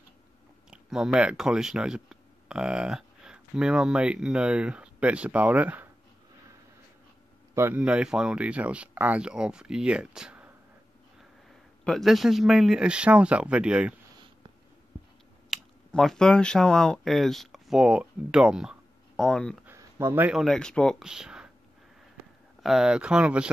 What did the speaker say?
My mate at college knows, me and my mate know bits about it, but no final details as of yet. But this is mainly a shout out video. My first shout out is for Dom, on my mate on Xbox, kind of a